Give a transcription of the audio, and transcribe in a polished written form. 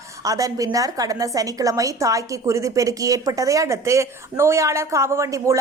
அதன் பின்னர் கடந்த சனிக்கிழமை தாய்க்கு குருதி பெருக்கி ஏற்பட்டதை அடுத்து நோயாளர் காவுவண்டி மூலம்